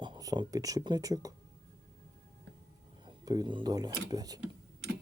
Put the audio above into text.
Сам підшипничок. Відповідно, далі опять.